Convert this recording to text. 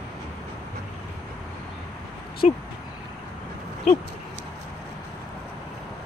Soup. Soup.